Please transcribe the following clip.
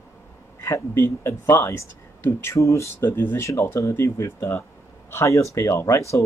had been advised to choose the decision alternative with the highest payoff, right? So